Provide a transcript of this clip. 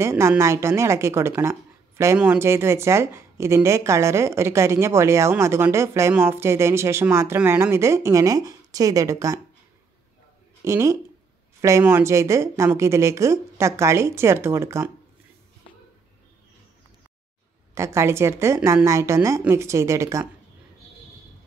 നന്നായിട്ടൊന്ന് ഇളക്കി കൊടുക്കണം. ഫ്ലെയിം ഓൺ ചെയ്ത് വെച്ചാൽ ഇതിന്റെ കളറ് ഒരു കരിഞ്ഞ പോലെയാവും. അതുകൊണ്ട് ഫ്ലെയിം ഓഫ് ചെയ്തതിന് ശേഷം മാത്രം വേണം ഇത് ഇങ്ങനെ ചെയ്തെടുക്കാൻ. ഇനി ഫ്ലെയിം ഓൺ ചെയ്ത് നമുക്കിതിലേക്ക് തക്കാളി ചേർത്ത് കൊടുക്കാം. തക്കാളി ചേർത്ത് നന്നായിട്ടൊന്ന് മിക്സ് ചെയ്തെടുക്കാം.